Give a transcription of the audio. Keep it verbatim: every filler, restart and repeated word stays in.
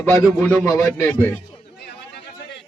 બાજુ બોનો અવાજ નહીં ભાઈ.